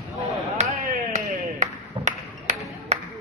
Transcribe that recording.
Dai!